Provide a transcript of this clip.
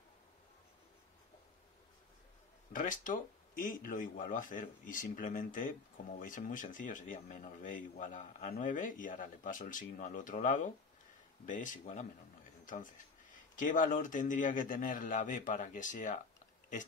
Resto y lo igualo a 0. Y simplemente, como veis, es muy sencillo, sería menos b igual a 9, y ahora le paso el signo al otro lado, b es igual a menos 9. Entonces, ¿qué valor tendría que tener la b para que sea